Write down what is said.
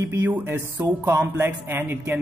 CPU is so complex and it can